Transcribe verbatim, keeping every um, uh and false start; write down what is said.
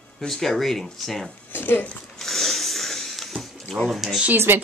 Who's got reading? Sam. Yeah. Roll 'em, hey. She's been.